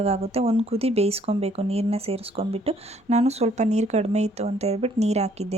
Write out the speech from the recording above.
ಆಗುತ್ತೆ. ಒಂದು ಕುದಿ ಬೇಯಿಸ್ಕೊಬೇಕು ನೀರನ್ನ ಸೇರಿಸ್ಕೊಂಬಿಟ್ಟು. ನಾನು ಸ್ವಲ್ಪ ನೀರು ಕಡಿಮೆ ಇತ್ತು ಅಂತ ಹೇಳ್ಬಿಟ್ಟು ನೀರು ಹಾಕಿದ್ದೆ.